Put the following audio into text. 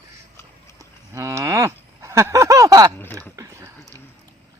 หืม